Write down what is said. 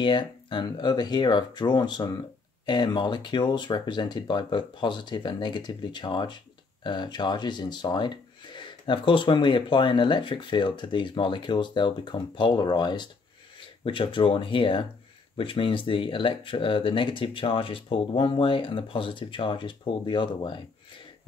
Here and over here I've drawn some air molecules represented by both positive and negatively charged charges inside. Now of course when we apply an electric field to these molecules, they'll become polarized, which I've drawn here, which means the negative charge is pulled one way and the positive charge is pulled the other way.